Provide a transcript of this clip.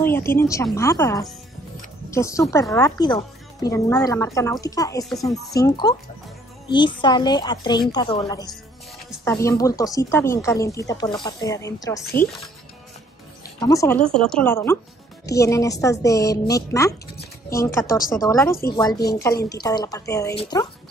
Ya tienen chamarras, que es súper rápido. Miren, una de la marca Náutica, esta es en 5 y sale a $30. Está bien bultosita, bien calientita por la parte de adentro así. Vamos a verlos del otro lado, ¿no? Tienen estas de Micmac en $14, igual bien calientita de la parte de adentro.